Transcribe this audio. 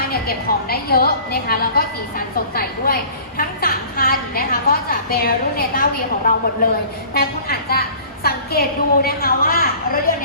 เนี่ยเก็บของได้เยอะนะคะแล้วก็สีสันสดใสด้วยทั้ง 3 คันนะคะก็จะเป็นรุ่นเนต้าวีของเราหมดเลย แต่คุณอาจจะสังเกตดูนะคะว่ารถยนต์